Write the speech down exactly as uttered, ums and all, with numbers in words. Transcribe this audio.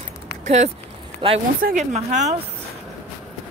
'Cause, like, once I get in my house,